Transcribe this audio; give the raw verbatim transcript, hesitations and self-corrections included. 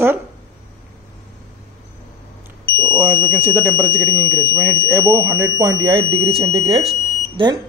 So as we can see, the temperature getting increased. When it's above one hundred point eight degrees centigrade, then